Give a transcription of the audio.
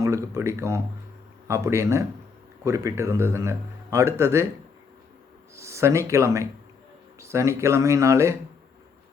அவங்களுக்கு பிடிக்கும் அப்படின்னு குறிப்பிட்டிருந்ததுங்க. அடுத்தது சனிக்கிழமை. சனிக்கிழமைனாலே.